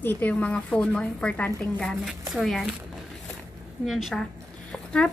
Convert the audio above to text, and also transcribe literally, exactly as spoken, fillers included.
Dito yung mga phone mo, importanteng gamit. So, yan. Yan siya.